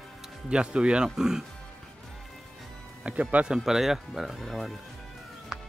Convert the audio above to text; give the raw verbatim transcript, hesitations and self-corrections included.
Ya estuvieron. Aquí pasen para allá para grabarlo.